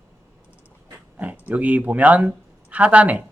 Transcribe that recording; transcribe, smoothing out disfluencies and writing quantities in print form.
네, 여기 보면 하단에.